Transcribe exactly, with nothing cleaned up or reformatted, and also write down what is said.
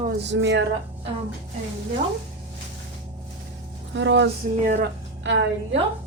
Розмір M L. Розмір L.